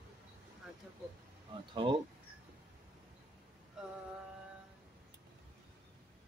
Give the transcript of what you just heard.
Thok. Thok.